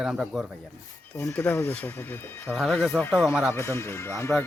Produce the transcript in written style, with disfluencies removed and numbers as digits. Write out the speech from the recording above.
আমরা গড় পাই না। তখন কেটা হবে সরকারের? সরকারের কাছে একটাও আমার আবেদন রইল, আমরা।